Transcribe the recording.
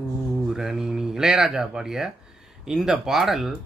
ஊரணி இளையராஜா பாடிய இந்த பாடல்.